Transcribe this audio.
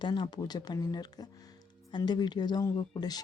தான் நான் பூஜை பண்ணின்னு இருக்கேன். அந்த வீடியோ தான் உங்கள் கூட.